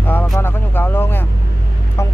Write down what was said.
Rồi bà con nào có nhu cầu luôn nha.